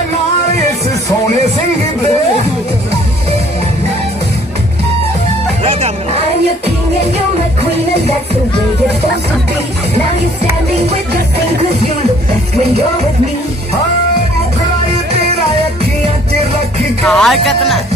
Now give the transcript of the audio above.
نال اس سوہنے سنگھ دے۔ I'm your king and you're my queen, and that's the way it's supposed to be. Now you're standing with your sing, 'cause you look best when you're with me. ہاں، مکھڑا اے تیرا اکھیاں چ رکھ کے۔ हाय कितना।